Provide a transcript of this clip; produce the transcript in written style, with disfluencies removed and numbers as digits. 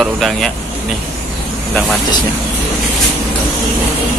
Udangnya, nih udang mancisnya.